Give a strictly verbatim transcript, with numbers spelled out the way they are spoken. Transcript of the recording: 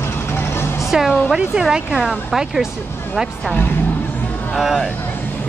So what is it like um, biker's lifestyle? Uh,